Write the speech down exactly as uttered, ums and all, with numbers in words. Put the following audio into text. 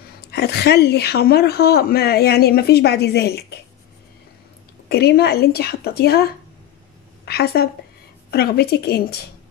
هتخلي حمارها ما يعني ما فيش بعد ذلك. الكريمة اللي انت حطيتيها حسب رغبتك انت.